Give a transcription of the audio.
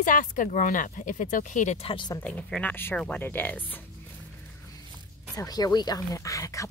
Ask a grown-up if it's okay to touch something if you're not sure what it is. So here we go. I'm gonna add a couple.